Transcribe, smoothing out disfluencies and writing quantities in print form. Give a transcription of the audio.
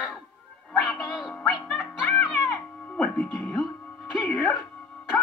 Webby, we forgot her! Webbigail? Here?